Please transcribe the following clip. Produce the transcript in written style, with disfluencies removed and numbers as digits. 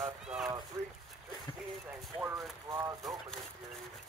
Got 3/16 and quarter inch rods open this series.